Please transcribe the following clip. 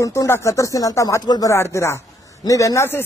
ತುಂಡ ಕತ್ತರಿಸ್ತೀನಿ ಅಂತ ಮಾತುಗಳು ಬೇರೆ ಆಡ್ತೀರಾ. ನೀವ್ NRC.